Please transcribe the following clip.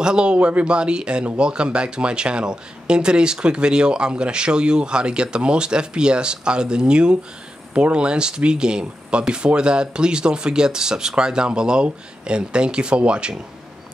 Hello everybody and welcome back to my channel. In today's quick video, I'm going to show you how to get the most FPS out of the new Borderlands 3 game. But before that, please don't forget to subscribe down below and thank you for watching.